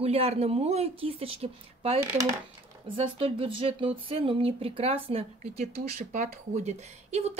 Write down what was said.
Регулярно мою кисточки, поэтому за столь бюджетную цену мне прекрасно эти туши подходят. И вот.